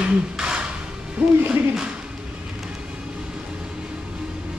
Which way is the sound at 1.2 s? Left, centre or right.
Centre.